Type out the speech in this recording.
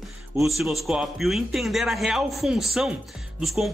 O osciloscópio entender a real função dos